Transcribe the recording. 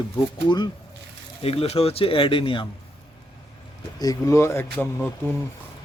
বকুল, এগুলো সব হচ্ছে অ্যাডেনিয়াম। এগুলো একদম নতুন।